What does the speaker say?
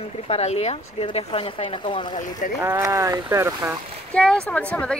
Μικρή παραλία, σε 2-3 χρόνια θα είναι ακόμα μεγαλύτερη. Α, υπέροχα. Και σταματήσαμε εδώ.